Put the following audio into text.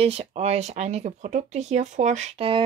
Ich euch einige Produkte hier vorstellen.